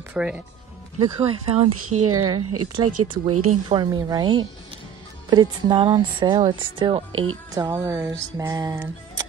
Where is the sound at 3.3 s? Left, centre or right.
Right.